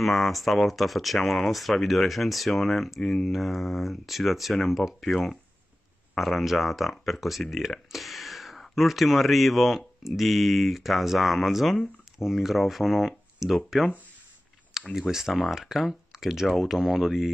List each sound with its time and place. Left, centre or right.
0.0 s speech: centre
14.7 s speech: centre